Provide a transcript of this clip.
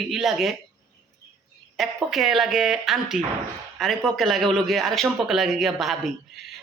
লাগে, এক পক্ষে লাগে আন্টি, আরেক পক্ষে লাগে হলো গিয়ে, আরেক সম্পর্কে লাগে গিয়া ভাবি।